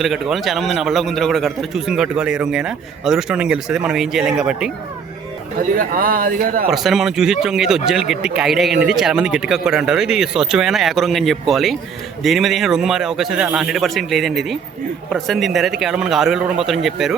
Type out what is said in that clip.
కట్టుకోవాలి. చాలా మంది నవల గుంతలో కూడా కడతారు. చూసి కట్టుకోవాలి. ఏ రంగు అయినా అదృష్టం గెలుస్తుంది, మనం ఏం చేయలేం కాబట్టి. ప్రస్తుతానికి మనం చూసి రంగు అయితే ఒరిజినల్ గట్టి కాయడాగ అనేది. చాలా మంది గట్టి కక్కు కూడా అంటారు. ఇది స్వచ్ఛమైన ఏకరంగు అని చెప్పుకోవాలి. దేని మీద ఏం రంగు మారే అవకాశం అయితే 100% లేదండి. ఇది ప్రస్తుతం దీని ధర అయితే కేవలం మనకు 6,000 రూపాయలు మాత్రం చెప్పారు.